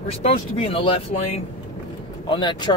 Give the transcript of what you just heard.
We're supposed to be in the left lane on that chart.